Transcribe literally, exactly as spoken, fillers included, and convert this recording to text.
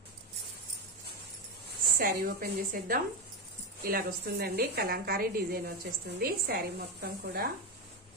Sari open చేసేద్దాం. ఇలాగ వస్తుందండి, కలంకారీ డిజైన్ వచ్చేస్తుంది శారీ మొత్తం కూడా.